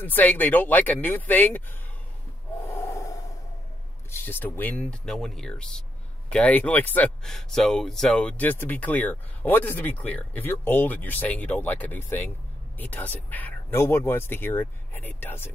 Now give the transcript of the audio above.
Saying they don't like a new thing, it's just a wind no one hears. Okay? Like, so just to be clear, I want this to be clear. If you're old and you're saying you don't like a new thing, it doesn't matter. No one wants to hear it, and it doesn't.